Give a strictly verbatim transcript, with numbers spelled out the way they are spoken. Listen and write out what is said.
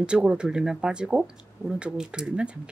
왼쪽으로 돌리면 빠지고 오른쪽으로 돌리면 잠겨.